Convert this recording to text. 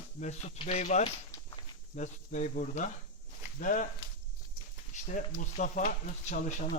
Mesut Bey var. Mesut Bey burada. Ve işte Mustafa Özçalışan'ı.